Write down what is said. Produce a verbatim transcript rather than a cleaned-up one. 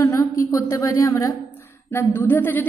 জন্য কি করতে পারি আমরা না, দুধেতে যদি